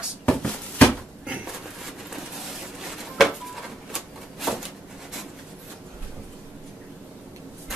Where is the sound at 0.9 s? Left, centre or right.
Centre.